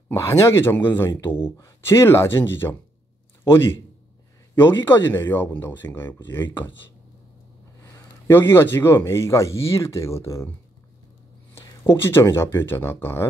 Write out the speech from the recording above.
만약에 점근선이 또 제일 낮은 지점 어디? 여기까지 내려와 본다고 생각해 보자. 여기까지. 여기가 지금 A가 2일 때거든. 꼭지점에 잡혀있잖아 아까.